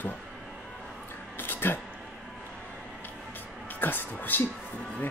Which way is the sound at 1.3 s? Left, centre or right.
Left.